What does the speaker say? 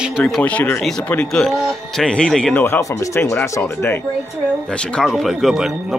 Three-point shooter. He's a pretty good team. He didn't get no help from his team, what I saw today. That Chicago played good, but